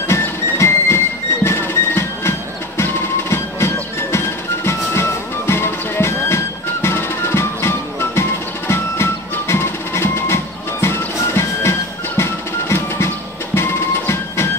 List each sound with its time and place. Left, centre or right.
0.1 s music: left
5.5 s music: left